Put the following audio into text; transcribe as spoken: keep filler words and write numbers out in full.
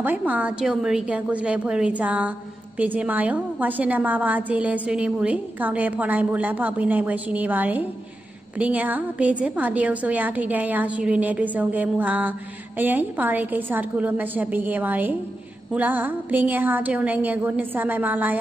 ပိုင်းမှာ တရုတ်အမေရိကန်ကိုယ်စားလှယ်အဖွဲ့တွေကြား ဘေကျင်းမှာရော ဝါရှင်တန်မှာပါ ကျေလည်ဆွေးနွေးမှုတွေ ခေါင်းထဲဖော်နိုင်ဖို့ လမ်းဖောက်ပေးနိုင်ပွဲရှိနေပါတယ်။ ဘလင်ကန်ဟာ ဘေကျင်းမှာ တရုတ်ဆိုရထိပ်တန်းအရာရှိတွေနဲ့ တွေ့ဆုံခဲ့မှုဟာ အရန်ရပါတဲ့ကိစ္စတစ်ခုလို့ မှတ်ချက်ပေးခဲ့ပါတယ်။ မူလက ဘလင်ကန်ဟာ တရုတ်နိုင်ငံကို နှစ်ဆန်းပိုင်းမှာလာ